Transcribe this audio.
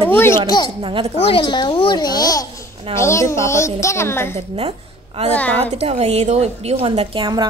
Video அனுப்பிச்சிருந்தாங்க. அதை காமிச்சிட்டு நான் வந்து பாப்பா கையில் ஃபோன் தந்திருந்தேன். அதை பார்த்துட்டு அவள் ஏதோ எப்படியோ அந்த கேமரா.